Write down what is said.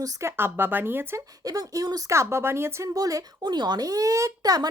ইউনূসকে আব্বা বানিয়েছেন এবং ইউনূসকে আব্বা বানিয়েছেন বলে উনি অনেকটা।